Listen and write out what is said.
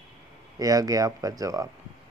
यह आ गया आपका जवाब।